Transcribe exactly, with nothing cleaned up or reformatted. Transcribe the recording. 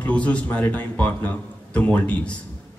Closest maritime partner, the Maldives.